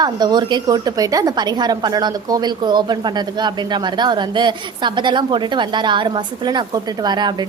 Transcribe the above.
அந்த ஊருக்கே கூப்பிட்டு போயிட்டு அந்த பரிகாரம் பண்ணணும், அந்த கோவிலுக்கு ஓப்பன் பண்ணுறதுக்கு அப்படின்ற மாதிரி தான் அவர் வந்து சபதெல்லாம் போட்டுட்டு வந்தார். 6 மாசத்துல நான் கூப்பிட்டுட்டு வரேன் அப்படின்னு.